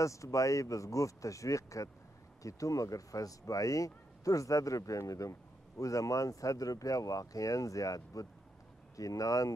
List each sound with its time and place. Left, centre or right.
0.0 s speech: left